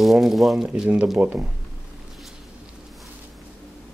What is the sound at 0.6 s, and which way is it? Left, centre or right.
Speech, centre.